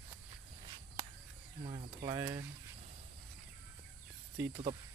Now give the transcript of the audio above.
មកផ្លែស៊ីទៅ។